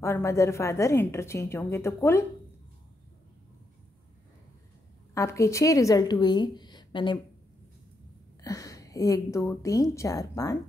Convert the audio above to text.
और mother father interchange होंगे। तो कुल आपके 6 रिजल्ट हुए। मैंने 1 2 3 4 5।